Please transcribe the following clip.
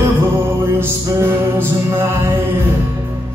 Devil whispers in my ear.